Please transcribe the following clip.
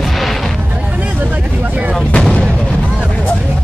When they look like UFOs.